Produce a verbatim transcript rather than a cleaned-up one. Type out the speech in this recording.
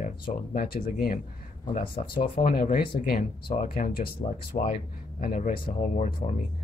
So it matches again on that stuff. So if I want to erase again, so I can just like swipe and erase the whole word for me.